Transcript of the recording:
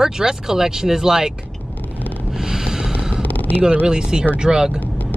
Her dress collection is like, you're going to really see her drug.